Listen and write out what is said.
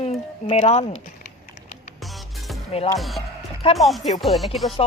เมลอน เมลอน ถ้ามองผิวเผินเนี่ยคิดว่าส้ม